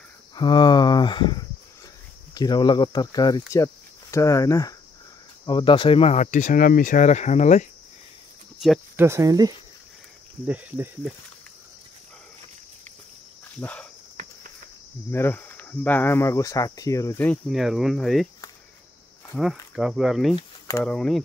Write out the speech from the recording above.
घिरौलाको तरकारी च्याट्ट हैन, अब दशैंमा हट्टीसँग मिसाएर खानलाई च्याट्ट शैली। ले ले ले ल, मेरो बा आमाको साथीहरू चाहिँ यिनीहरू हुन् है। गफ गर्ने कराउने।